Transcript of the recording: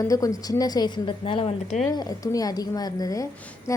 வந்து கொஞ்சம் சின்ன சைஸ்ன்றதுனால வந்துட்டு துணி அதிகமாக இருந்தது. நான்.